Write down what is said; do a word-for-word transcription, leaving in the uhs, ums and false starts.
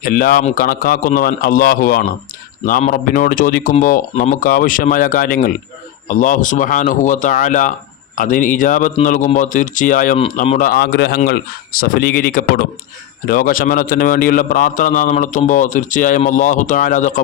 എല്ലാം കണക്കാക്കുന്നവൻ അള്ളാഹുവാണ്. നാം റബ്ബിനോട് ചോദിക്കുമ്പോൾ നമുക്കാവശ്യമായ കാര്യങ്ങൾ അള്ളാഹു സുബ്ഹാനഹു വ തആല അതിന് ഇജാബത്ത് നൽകുമ്പോൾ തീർച്ചയായും നമ്മുടെ ആഗ്രഹങ്ങൾ സഫലീകരിക്കപ്പെടും. രോഗശമനത്തിന് വേണ്ടിയുള്ള പ്രാർത്ഥന നാം നടത്തുമ്പോൾ തീർച്ചയായും അള്ളാഹു തആല അത്.